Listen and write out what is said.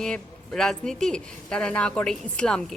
রাজনীতি, তারা না করে ইসলামকে।